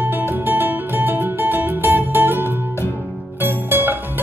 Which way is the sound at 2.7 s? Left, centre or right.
Left.